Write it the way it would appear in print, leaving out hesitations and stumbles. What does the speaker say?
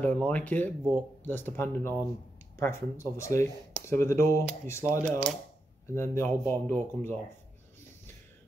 I don't like it, but that's dependent on preference, obviously. So with the door, you slide it up and then the whole bottom door comes off.